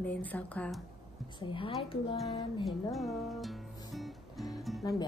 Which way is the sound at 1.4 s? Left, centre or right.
Left.